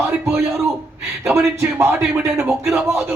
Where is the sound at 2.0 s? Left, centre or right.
Right.